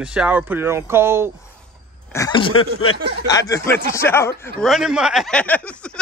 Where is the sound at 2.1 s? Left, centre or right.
Centre.